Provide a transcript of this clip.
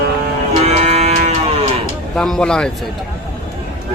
দাম বলা হয়েছে এটা।